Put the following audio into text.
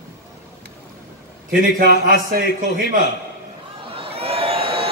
Kinika Ase Kohima.